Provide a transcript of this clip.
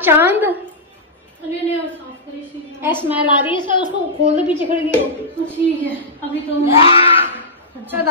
चांद। अरे नहीं, साफ करी। स्मेल आ रही है इसका, उसको खोल दो पीछे खड़ी हो। तो ठीक है, अभी तो।